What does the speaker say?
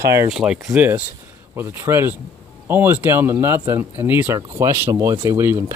Tires like this, where the tread is almost down to nothing, and these are questionable if they would even